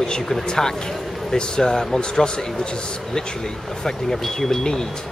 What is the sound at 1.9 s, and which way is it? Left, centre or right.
Speech, left.